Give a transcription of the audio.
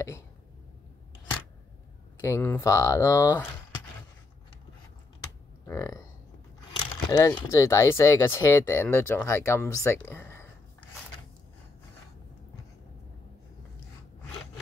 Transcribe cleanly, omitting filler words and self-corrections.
勁煩咯。唉，係咧，最抵死個車頂都仲係金色。